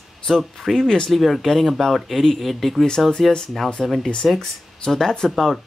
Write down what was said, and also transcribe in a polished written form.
So previously we were getting about 88 degrees Celsius, now 76. So that's about